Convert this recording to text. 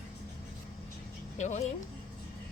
Yoink.